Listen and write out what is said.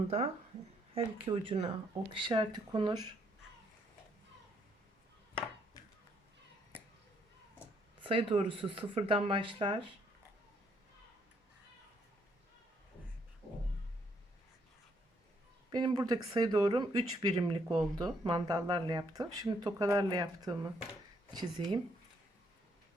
Her iki ucuna ok işareti konur. Sayı doğrusu sıfırdan başlar. Benim buradaki sayı doğrum 3 birimlik oldu. Mandallarla yaptım. Şimdi tokalarla yaptığımı çizeyim.